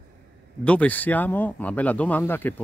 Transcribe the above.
Dove siamo? Una bella domanda che